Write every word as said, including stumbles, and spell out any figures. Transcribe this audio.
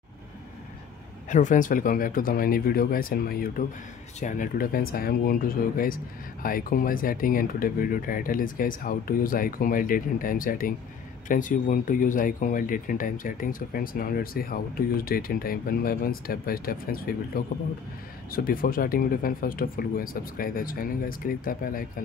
Hello friends, welcome back to the my new video guys and my YouTube channel. Today friends, I am going to show you guys iQOO mobile setting, and today video title is guys how to use iQOO mobile date and time setting. Friends, you want to use iQOO mobile date and time setting. So friends, now let's see how to use date and time one by one, step by step. Friends, we will talk about. So before starting video friends, first of all go and subscribe the channel guys, click the bell icon.